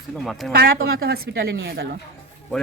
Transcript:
মাথায়। কারা তোমাকে হসপিটালে নিয়ে গেল?